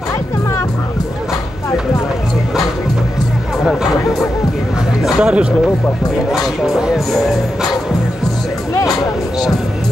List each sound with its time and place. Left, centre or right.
5.0 s speech: centre
6.3 s speech: centre
8.7 s music: left